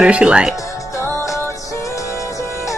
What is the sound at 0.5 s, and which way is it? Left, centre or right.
Music, left.